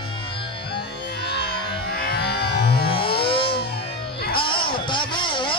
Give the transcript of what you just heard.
อ้าวตาบี้